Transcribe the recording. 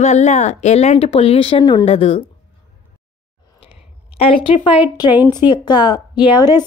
వల్ల ఎలాంటి పొల్యూషన్ ఉండదు. ఎలక్ట్రిఫైడ్ ట్రైన్స్ యొక్క యావరేజ్